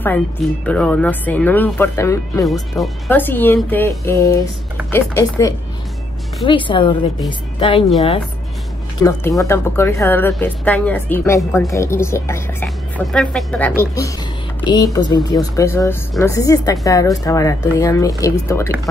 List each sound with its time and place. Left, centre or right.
0.7 s speech: centre
9.0 s speech: centre